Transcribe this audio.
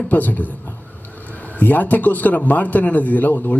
Percent ಇದನ್ನು ಯಾತಕ್ಕೋಸ್ಕರ ಮಾಡ್ತಾನೆ ಅನ್ನೋದಿದೆಯಲ್ಲ, ಒಂದು ಒಳ್ಳೆ.